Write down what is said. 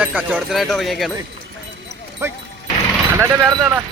കച്ചവടത്തിനായിട്ട് ഇറങ്ങിയേക്കാണ്. അണ്ണന്റെ പേരെന്താണ്?